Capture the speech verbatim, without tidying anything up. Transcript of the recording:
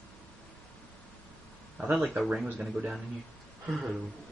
I thought like the ring was gonna go down in here.